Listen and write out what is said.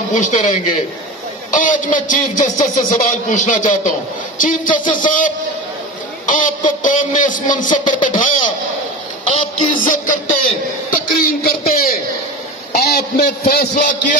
पूछते रहेंगे। आज मैं चीफ जस्टिस से सवाल पूछना चाहता हूं। चीफ जस्टिस साहब, आपको कौम ने इस मनसब पर बैठाया, आपकी इज्जत करते, तकरीम करते, आपने फैसला किया।